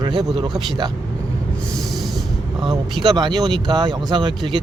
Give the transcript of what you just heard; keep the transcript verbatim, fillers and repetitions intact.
해보도록 합시다. 아, 뭐 비가 많이 오니까 영상을 길게.